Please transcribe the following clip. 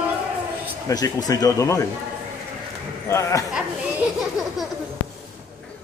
Než je kousneš do nohy. Karli.